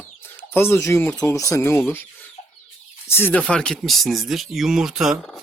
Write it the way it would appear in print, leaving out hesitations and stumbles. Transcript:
Fazlaca yumurta olursa ne olur? Siz de fark etmişsinizdir. Yumurta.